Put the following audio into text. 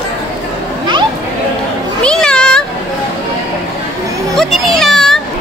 மீனா, குட்டி மீனா.